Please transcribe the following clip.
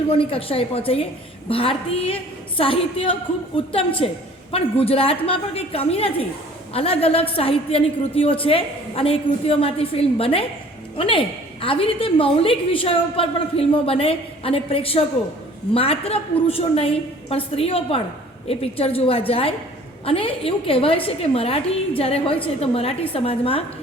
ફિલ્મોની કક્ષાએ પહોંચાઈએ. ભારતીય સાહિત્ય ખૂબ ઉત્તમ છે, પણ ગુજરાતમાં પણ કંઈ કમી નથી. અલગ અલગ સાહિત્યની કૃતિઓ છે અને એ કૃતિઓમાંથી ફિલ્મ બને અને આવી રીતે મૌલિક વિષયો પર પણ ફિલ્મો બને અને પ્રેક્ષકો, માત્ર પુરુષો નહીં પણ સ્ત્રીઓ પણ એ પિક્ચર જોવા જાય. અને એવું કહેવાય છે કે મરાઠી જ્યારે હોય છે તો મરાઠી સમાજમાં.